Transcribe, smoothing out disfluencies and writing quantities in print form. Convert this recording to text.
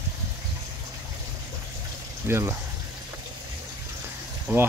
يلا.